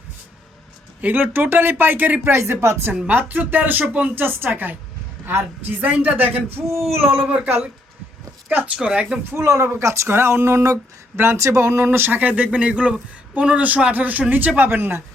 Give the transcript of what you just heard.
এগুলো টোটালি পাইকারি প্রাইসে পাচ্ছেন মাত্র 1350 টাকায়। আর ডিজাইনটা দেখেন, ফুল অল ওভার কাজ করা, একদম ফুল অল ওভার কাজ করা। অন্য অন্য ব্রাঞ্চে বা অন্য অন্য শাখায় দেখবেন এগুলো 1500 1800 নিচে পাবেন না।